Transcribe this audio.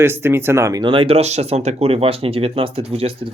Jest z tymi cenami? No najdroższe są te kury właśnie 19, 20,